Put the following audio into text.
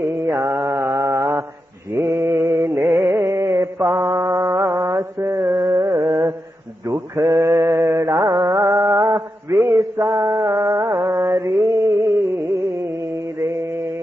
જીને pass દુખડા વિસારી રે.